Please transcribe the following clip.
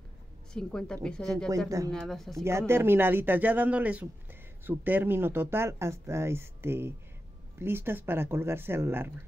50 piezas ya terminadas, así ya terminaditas, ya dándole su término total hasta listas para colgarse al árbol.